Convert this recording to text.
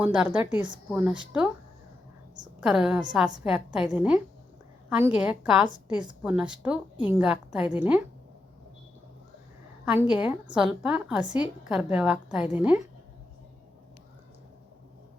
ಒಂದು ಅರ್ಧ ಟೀ ಸ್ಪೂನಷ್ಟು ಸಾಸಿವೆ ಹಾಕ್ತಾಯಿದ್ದೀನಿ. ಹಾಗೆ ಕಾಲು ಟೀ ಸ್ಪೂನಷ್ಟು ಹಿಂಗೆ ಹಾಕ್ತಾಯಿದ್ದೀನಿ. ಹಾಗೆ ಸ್ವಲ್ಪ ಹಸಿ ಕರಿಬೇವು ಹಾಕ್ತಾಯಿದ್ದೀನಿ.